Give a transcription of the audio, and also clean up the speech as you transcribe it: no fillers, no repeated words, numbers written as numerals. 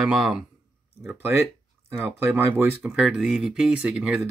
My mom. I'm going to play it, and I'll play my voice compared to the EVP so you can hear the